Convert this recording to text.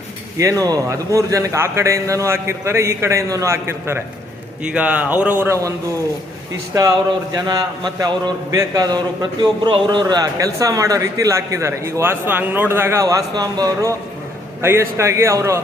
ಏನು 13 ಜನಕ್ಕೆ ಆ ಕಡೆಯಿಂದನೂ ಹಾಕಿರ್ತಾರೆ, ಈ ಕಡೆಯಿಂದನೂ ಹಾಕಿರ್ತಾರೆ. ಈಗ ಅವರವರ ಒಂದು ಇಷ್ಟ, ಅವ್ರವ್ರ ಜನ ಮತ್ತು ಅವ್ರವ್ರಿಗೆ ಬೇಕಾದವರು ಪ್ರತಿಯೊಬ್ಬರು ಅವ್ರವ್ರ ಕೆಲಸ ಮಾಡೋ ರೀತಿಲಿ ಹಾಕಿದ್ದಾರೆ. ಈಗ ವಾಸ್ತವ ಹಂಗೆ ನೋಡಿದಾಗ ವಾಸ್ತವಾಂಬ ಅವರು ಹೈಯೆಸ್ಟಾಗಿ ಅವರು.